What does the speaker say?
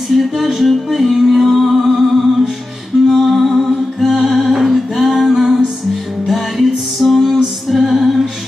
Если даже поймешь, но когда нас давит сон страшный.